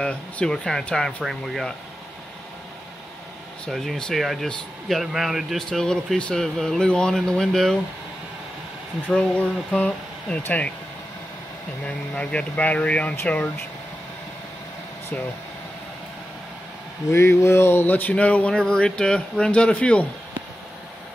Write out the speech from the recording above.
See what kind of time frame we got. So as you can see, I just got it mounted just to a little piece of Luan in the window, controller and a pump and a tank. And then I've got the battery on charge. So we will let you know whenever it runs out of fuel.